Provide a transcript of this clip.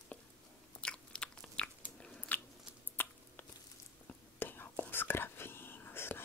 Tem alguns cravinhos, né?